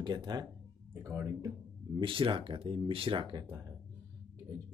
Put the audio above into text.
कहता है? According to Mishra कहते हैं, मिश्रा कहता है।